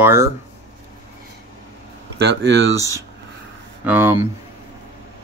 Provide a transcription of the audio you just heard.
Wire. That is